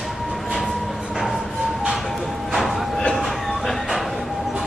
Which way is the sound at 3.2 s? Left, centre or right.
Centre.